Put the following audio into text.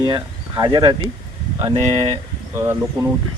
હાજર હતી અને લોકોનું.